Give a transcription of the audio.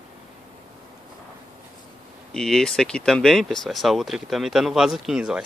E esse aqui também, pessoal, essa outra aqui também tá no vaso 15, ó.